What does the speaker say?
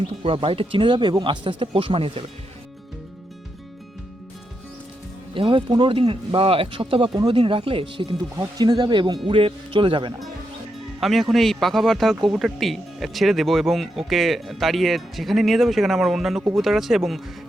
কিন্তু পুরো বাড়িটা চিনে যাবে এবং আস্তে আস্তে পোষ মানিয়ে যাবে। এভাবে 15 দিন বা এক সপ্তাহ বা 15 দিন রাখলে সে কিন্তু ঘর চিনে যাবে এবং উড়ে চলে যাবে না। আমি এখন এই পাখা বাঁধা কবুতরটি ছেড়ে দেবো এবং ওকে তাড়িয়ে যেখানে নিয়ে যাবো সেখানে আমার অন্যান্য কবুতর আছে এবং